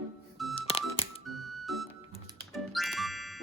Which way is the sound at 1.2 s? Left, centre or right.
Centre.